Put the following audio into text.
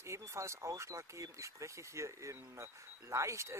Ebenfalls ausschlaggebend, ich spreche hier in leicht